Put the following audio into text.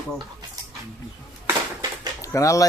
কারণ আল্লাহ।